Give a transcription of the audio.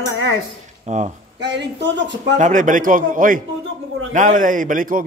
S. Oh. Kay ning tudok sa pala. Nabre balikog. Oy. Tudok mo ko lang. Nabre balikog.